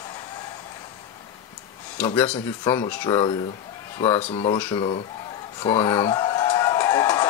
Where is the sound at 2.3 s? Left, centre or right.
Centre.